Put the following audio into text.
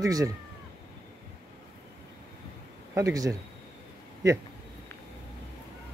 Hadi güzelim. Hadi güzelim. Ye.